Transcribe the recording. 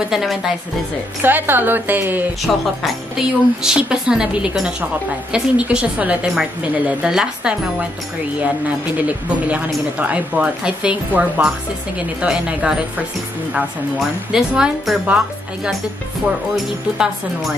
Punta naman tayo sa dessert. So, ito, Lotte Choco Pie. Ito yung cheapest na nabili ko na Choco Pie. Kasi hindi ko siya sa Lotte Mart binili. The last time I went to Korea na bumili ako ng ganito, I bought, I think, 4 boxes na ganito and I got it for 16,000 won. This one, per box, I got it for only 2,000 won.